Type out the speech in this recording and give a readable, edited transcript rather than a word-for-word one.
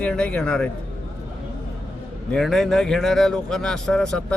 निर्णय घेणार आहेत. निर्णय न घेणाऱ्या लोकांना असणारा सत्ता.